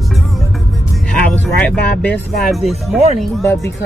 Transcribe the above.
I was right by Best Buy this morning, but because